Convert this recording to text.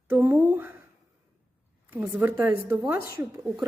Тому звертаюсь до вас, щоб